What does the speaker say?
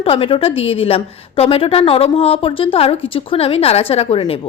টমেটোটা দিয়ে দিলাম। টমেটোটা নরম হওয়া পর্যন্ত আরও কিছুক্ষণ আমি নাড়াচাড়া করে নেব।